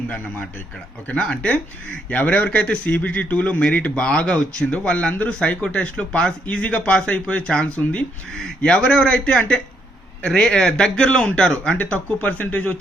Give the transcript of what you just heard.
ఉందన్నమాట ఇక్కడ. ఓకేనా? అంటే ఎవరెవరికైతే CBT 2లో మెరిట్ బాగా వచ్చిందో వాళ్ళందరూ సైకో టెస్ట్లో ఈజీగా పాస్ అయిపోయే ఛాన్స్ ఉంది. ఎవరెవరైతే అంటే దగ్గరలో ఉంటారో, అంటే తక్కువ పర్సంటేజ్.